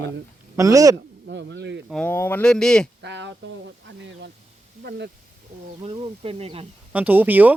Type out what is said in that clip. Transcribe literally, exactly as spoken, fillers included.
มัน มันลื่น เออมันลื่น อ๋อ มันลื่นดี แต่เอาตัวอันนี้มันมันโอ้มันรู้มันเป็นยังไง มันถูผิว